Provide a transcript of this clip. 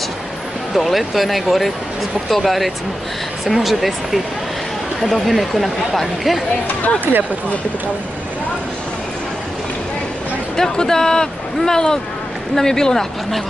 Dole, to je najgore, zbog toga recimo se može desiti da dobije neko napad panike. Ali lijepo je to za prepucavanje. Tako da malo nam je bilo naporno, evo.